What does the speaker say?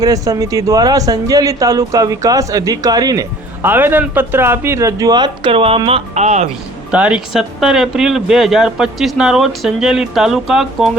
કોંગ્રેસ સમિતિ દ્વારા સંજેલી તાલુકા વિકાસ અધિકારીને આવેદનપત્ર આપી રજૂઆત કરવામાં આવી. તારીખ 17 એપ્રિલ 2025ના રોજ સંજેલી તાલુકા કોંગ્રેસ.